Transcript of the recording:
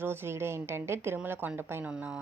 రోజు వీడియో ఏంటంటే తిరుమల కొండపైన ఉన్నాం.